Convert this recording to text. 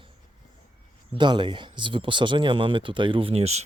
Dalej, z wyposażenia mamy tutaj również